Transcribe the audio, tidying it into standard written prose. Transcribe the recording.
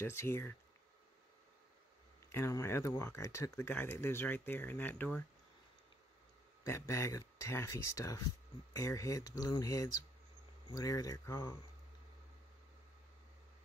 Just here. And on my other walk, I took the guy that lives right there in that door, that bag of taffy stuff, airheads, balloon heads, whatever they're called.